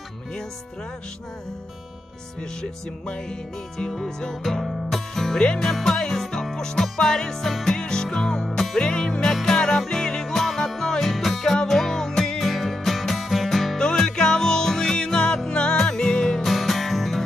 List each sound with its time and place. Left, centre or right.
2.6 s music: centre
4.4 s music: centre
7.4 s music: centre
7.7 s music: centre
8.5 s music: centre
8.7 s music: left
9.2 s music: centre
10.3 s music: centre
12.4 s music: centre
13.7 s music: centre
16.4 s music: centre